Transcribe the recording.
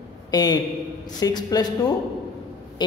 8. 6 plus 2.